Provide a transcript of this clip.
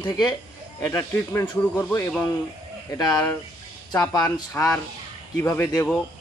থেকে এটা ট্রিটমেন্ট শুরু করব এবং এটার চাপান সার কিভাবে দেব।